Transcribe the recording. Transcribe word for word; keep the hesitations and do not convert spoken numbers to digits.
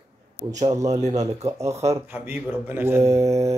وان شاء الله لنا لقاء آخر. حبيبي ربنا يخليك. و...